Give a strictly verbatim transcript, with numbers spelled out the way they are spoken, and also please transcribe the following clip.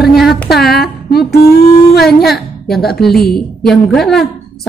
Ternyata banyak yang nggak beli, ya enggak lah.